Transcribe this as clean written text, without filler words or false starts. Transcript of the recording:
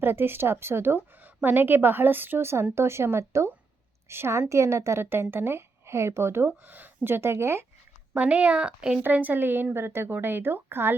ಪ್ರತಿಷ್ಠಾಪಿಸೋದು ಮನೆಗೆ ಬಹಳಷ್ಟು ಸಂತೋಷ ಮತ್ತು ಶಾಂತಿಯನ್ನು ತರುತ್ತೆ ಅಂತಲೇ ಹೇಳ್ಬೋದು. ಜೊತೆಗೆ ಮನೆಯ ಎಂಟ್ರೆನ್ಸಲ್ಲಿ ಏನು ಬರುತ್ತೆ ಗೋಡೆ, ಇದು ಖಾಲಿ.